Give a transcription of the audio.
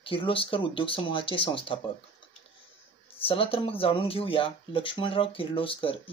किर्लोस्कर उद्योग समूहाचे संस्थापक. चला तर मग जाणून घेऊया लक्ष्मणराव किर्लोस्कर.